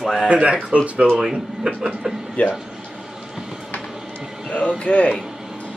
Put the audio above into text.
Flag. That cloak's billowing. Yeah. Okay.